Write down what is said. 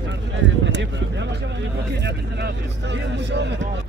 يلا شباب مبروكين، يعطيكم العافية.